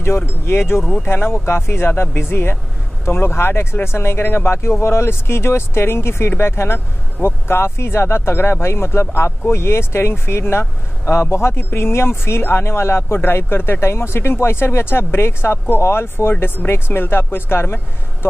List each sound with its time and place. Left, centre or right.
0.0 s speech: left